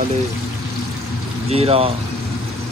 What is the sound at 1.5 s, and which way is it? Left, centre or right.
Speech, centre.